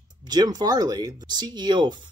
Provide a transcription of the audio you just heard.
Jim Farley, the CEO of